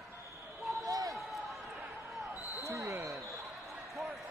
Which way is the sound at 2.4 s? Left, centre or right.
Left.